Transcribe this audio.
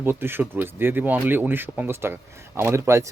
3200 dress দিয়ে দিব only 1950 টাকা। আমাদের প্রাইস।